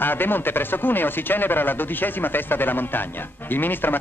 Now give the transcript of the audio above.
A Demonte presso Cuneo si celebra la 12ª festa della montagna. Il ministro